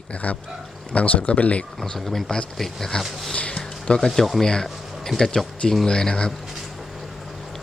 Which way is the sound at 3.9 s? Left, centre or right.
Centre.